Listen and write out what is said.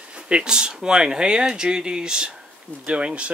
It's Wayne here. Judy's doing